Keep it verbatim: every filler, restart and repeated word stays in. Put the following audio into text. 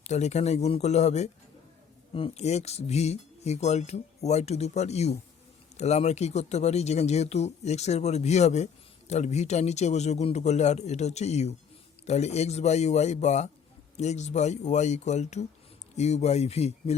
তাহলে এখানে গুণ করলে হবে X V equal to Y to the power U। তাহলে আমরা কী করতে পারি? যেখানে যেহেতু এক্সের পরে ভি হবে, তাহলে ভিটা নিচে বসবে গুণ করলে, আর এটা হচ্ছে ইউ। তাহলে x by Y বা X by Y equal to U by V।